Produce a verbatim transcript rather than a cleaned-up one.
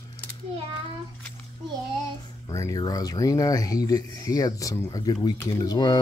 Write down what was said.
Yeah. Yes. Randy Arozarena, he did, he had some a good weekend as well.